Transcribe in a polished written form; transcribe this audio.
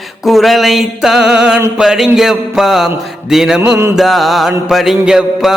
குறளைத்தான் படிங்கப்பா, தினமும் தான் படிங்கப்பா.